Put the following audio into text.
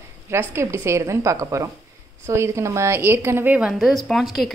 Rusk எப்படி செய்கிறதுன்னு பார்க்க போகிறோம். ஸோ இதுக்கு நம்ம ஏற்கனவே வந்து ஸ்பாஞ்ச் கேக்.